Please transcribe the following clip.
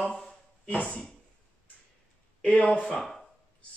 Ici. Et enfin,